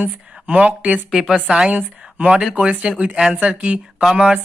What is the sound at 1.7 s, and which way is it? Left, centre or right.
Speech, right.